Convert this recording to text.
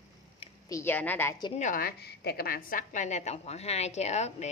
Thì giờ nó đã chín rồi á, thì các bạn sắc lên đây tầm khoảng 2 trái ớt để.